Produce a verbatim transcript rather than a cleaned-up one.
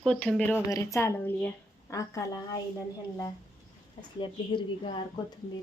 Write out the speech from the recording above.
कोथिंबीर वगैरे चालवली आहे आकाला, आईला आणि ह्यांना. असली आपली हिरवीगार कोथिंबीर.